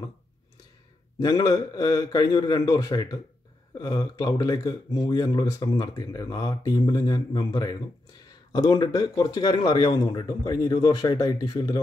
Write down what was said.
ഞങ്ങൾ കഴിഞ്ഞ ഒരു 2 വർഷമായിട്ട് ക്ലൗഡിലേക്ക് മൂവ് ചെയ്യാനുള്ളൊരു ശ്രമം നടത്തിയിട്ടുണ്ടായിരുന്നു. ആ ടീമിൽ ഞാൻ മെമ്പറായിരുന്നു. അതുകൊണ്ടിട്ട് കുറച്ച് കാര്യങ്ങൾ അറിയാവുന്നതുകൊണ്ടിട്ടും കഴിഞ്ഞ 20 വർഷമായിട്ട് IT ഫീൽഡിൽ.